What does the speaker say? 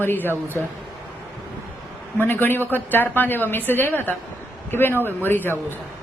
મરી જવું છે. મને ઘણી વખત 4-5 એવા મેસેજ આવ્યા હતા કે બેન, હવે મરી જવું છે.